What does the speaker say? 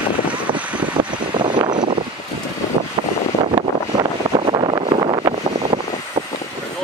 (no speech)